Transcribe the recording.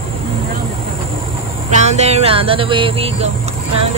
Round and round and the way we go. Round.